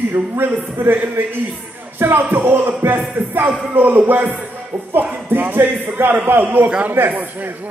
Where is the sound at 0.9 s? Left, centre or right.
Right.